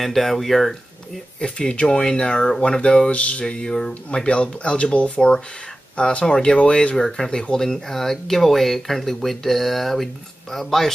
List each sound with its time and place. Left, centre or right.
0.0 s speech: centre
1.4 s speech: left; by 10.9 s centre